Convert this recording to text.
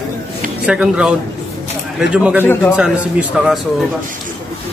Second round, medyo magaling din sana si Mista kaso.